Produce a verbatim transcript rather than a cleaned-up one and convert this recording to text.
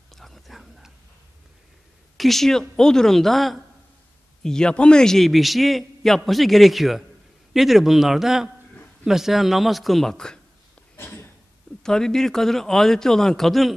Kişi o durumda yapamayacağı bir işi yapması gerekiyor. Nedir bunlar da? Mesela namaz kılmak. Tabi bir kadın, adeti olan kadın.